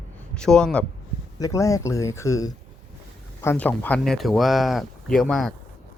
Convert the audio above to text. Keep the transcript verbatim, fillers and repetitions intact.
ช่วงแบบ แรกๆเลยคือ พันสองพันเนี่ยถือว่าเยอะมาก